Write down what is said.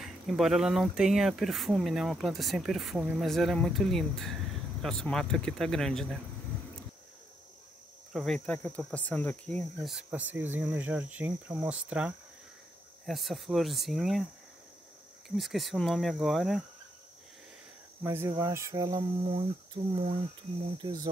Embora ela não tenha perfume, né? Uma planta sem perfume, mas ela é muito linda. Nosso mato aqui tá grande, né? Aproveitar que eu tô passando aqui nesse passeiozinho no jardim para mostrar essa florzinha, que eu me esqueci o nome agora, mas eu acho ela muito, muito, muito exótica.